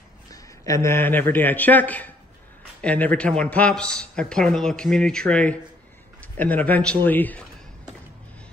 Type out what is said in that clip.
And then every day I check, and every time one pops, I put on the little community tray, and then eventually